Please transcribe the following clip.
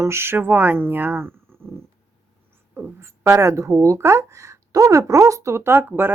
Зшивання вперед голка, то ви просто так берете.